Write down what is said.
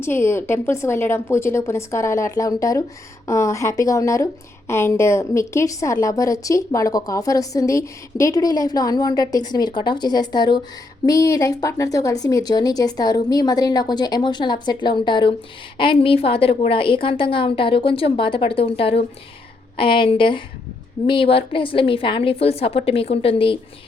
Temples వెళ్ళడం, పూజలు పునస్కారాలు అట్లా ఉంటారు, హ్యాపీగా ఉన్నారు. And me kids are lover వచ్చి వాళ్ళకు ఒక ఆఫర్ వస్తుంది. Day to day లైఫ్లో అన్వాంటెడ్ థింగ్స్ని మీరు కట్ ఆఫ్ చేసేస్తారు. మీ లైఫ్ పార్ట్నర్తో కలిసి మీరు జర్నీ చేస్తారు. మీ mother in law కొంచెం ఎమోషనల్ అప్సెట్లో ఉంటారు. And me father కూడా ఏకాంతంగా ఉంటారు, కొంచెం బాధపడుతూ ఉంటారు. And me work ప్లేస్లో మీ family full support మీకు ఉంటుంది.